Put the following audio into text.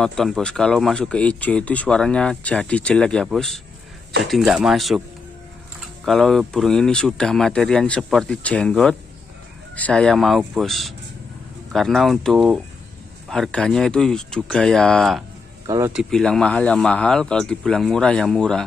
Monoton bos, kalau masuk ke hijau itu suaranya jadi jelek ya bos, jadi nggak masuk. Kalau burung ini sudah materian seperti jenggot, saya mau bos, karena untuk harganya itu juga ya kalau dibilang mahal ya mahal, kalau dibilang murah ya murah.